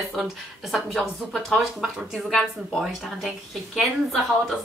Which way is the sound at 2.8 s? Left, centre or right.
Centre.